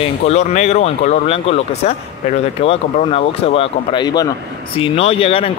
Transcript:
En color negro o en color blanco, lo que sea, pero de que voy a comprar una boxer, voy a comprar. Y bueno, si no llegara a